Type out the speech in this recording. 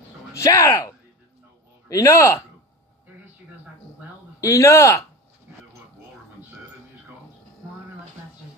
Shadow! Enough! Their history goes back well before. Enough! You know what Walderman said in these calls? Walderman left messages.